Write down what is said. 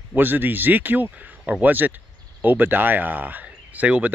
Was it Ezekiel or was it Obadiah? Say Obadiah.